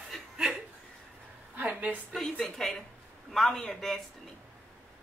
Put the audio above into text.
I missed it. Who you think, Kaden? Mommy or Destiny?